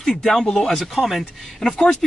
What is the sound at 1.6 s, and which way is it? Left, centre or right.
Speech, left.